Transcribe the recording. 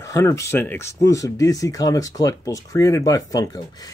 100% exclusive DC Comics collectibles created by Funko.